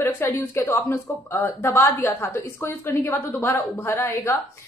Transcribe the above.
Peroxide use किया तो आपने उसको दबा दिया था, तो इसको यूज करने के बाद तो दोबारा उभर आएगा।